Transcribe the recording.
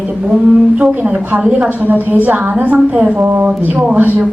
이제 몸 쪽이나 이제 관리가 전혀 되지 않은 상태에서 찍어가지고.